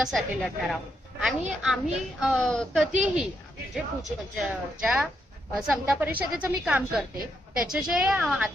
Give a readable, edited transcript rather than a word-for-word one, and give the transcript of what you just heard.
साठी लढणार आहोत. आणि आम्ही कधीही म्हणजे ज्या समता परिषदेचं मी काम करते त्याचे जे